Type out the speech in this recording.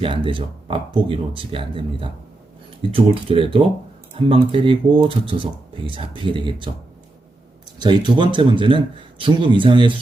안 되죠. 맛보기로 집이 안 됩니다. 이쪽을 두더라도 한 방 때리고 젖혀서 백이 잡히게 되겠죠. 자, 이 두 번째 문제는 중급 이상의